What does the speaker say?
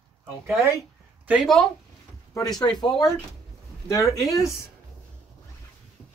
Okay, table, pretty straightforward. There is